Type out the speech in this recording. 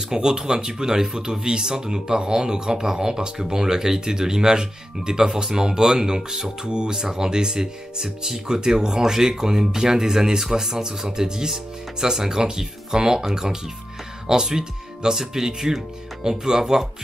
Ce qu'on retrouve un petit peu dans les photos vieillissantes de nos parents, nos grands-parents, parce que bon, la qualité de l'image n'était pas forcément bonne, donc surtout ça rendait ce petit côté orangé qu'on aime bien des années 60-70. Ça, c'est un grand kiff, vraiment un grand kiff. Ensuite, dans cette pellicule, on peut avoir